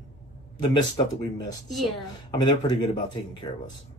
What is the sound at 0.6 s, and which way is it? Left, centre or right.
Speech, centre.